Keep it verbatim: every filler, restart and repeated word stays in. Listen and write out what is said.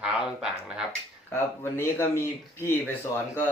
เท้าต่างๆนะครับ ครับ วันนี้ก็มีพี่ไปสอนก็